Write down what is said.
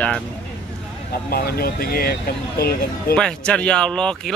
Kat mang nyutingi kentul-kentul. Peh jan ya Allah.